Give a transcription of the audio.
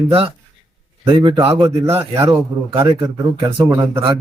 ದಯವಿಟ್ಟು ಆಗೋದಿಲ್ಲ. ಯಾರೋ ಒಬ್ರು ಕಾರ್ಯಕರ್ತರು ಕೆಲಸ ಮಾಡೋಂತರ.